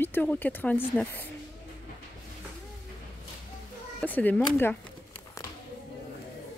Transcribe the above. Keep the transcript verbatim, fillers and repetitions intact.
huit euros quatre-vingt-dix-neuf. Ça, c'est des mangas.